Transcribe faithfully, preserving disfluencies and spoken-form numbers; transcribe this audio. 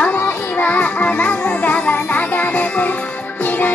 想いは天の川流れて。